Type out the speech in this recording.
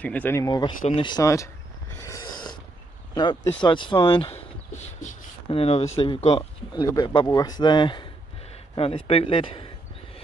Think there's any more rust on this side. Nope, this side's fine. And then obviously we've got a little bit of bubble rust there around this boot lid.